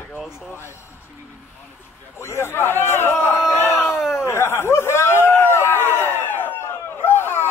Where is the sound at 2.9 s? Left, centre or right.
Left.